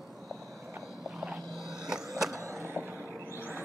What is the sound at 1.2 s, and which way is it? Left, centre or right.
Skateboard, centre.